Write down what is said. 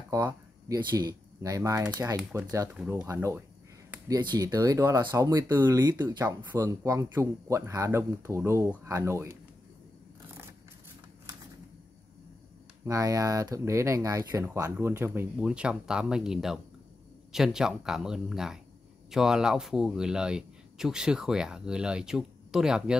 Có địa chỉ, ngày mai sẽ hành quân ra thủ đô Hà Nội. Địa chỉ tới đó là 64 Lý Tự Trọng, phường Quang Trung, quận Hà Đông, thủ đô Hà Nội. Ngài Thượng Đế này, ngài chuyển khoản luôn cho mình 480.000 đồng. Trân trọng cảm ơn ngài. Cho lão phu gửi lời chúc sức khỏe, gửi lời chúc tốt đẹp nhất.